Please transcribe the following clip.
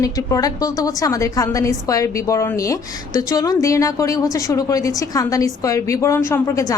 একটি প্রোডাক্ট বলতে হচ্ছে আমাদের খানদানি স্কয়ার বিবরণ নিয়ে। তো চলুন দেরি না করেই হচ্ছে শুরু করে দিচ্ছি খানদানি স্কয়ার বিবরণ সম্পর্কে।